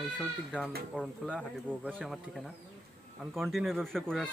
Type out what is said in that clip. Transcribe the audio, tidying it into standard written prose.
ঈশ্বরদী গ্রাম, অরণখোলা হাটের পূর্ব পাশে আমার ঠিকানা। আমি কন্টিনিউ ব্যবসা করে আসছি।